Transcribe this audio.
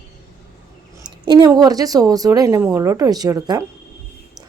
ഇനി നമുക്ക് കുറച്ച് സോസ് കൂടെ ഇതിന്റെ മുകളിലോട്ട് ഒഴിച്ചു കൊടുക്കാം.